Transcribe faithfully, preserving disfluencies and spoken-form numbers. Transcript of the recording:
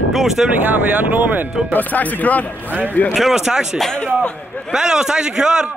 God stemning her med de andre nordmænd. Vores taxi kørt. Kør vores taxi. Balder, vores taxi kørt.